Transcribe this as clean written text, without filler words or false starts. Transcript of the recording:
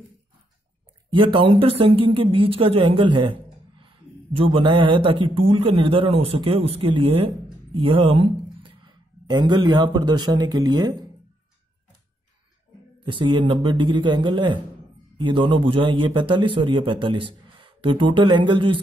यह counter sinking के बीच का जो एंगल है जो बनाया है ताकि टूल का निर्धारण हो सके, उसके लिए यह हम एंगल यहां पर दर्शाने के लिए, जैसे ये 90 डिग्री का एंगल है, ये दोनों भुजाएं, ये 45 और ये 45, तो टोटल एंगल जो इस